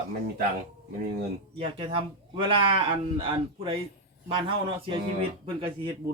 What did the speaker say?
ไม่มีตังค์ไม่มีเงิน อยากจะทำเวลาอันผู้ใดบ้านเฮาเนาะเสียชีวิตเพิ่นก็สิเฮ็ดบุญ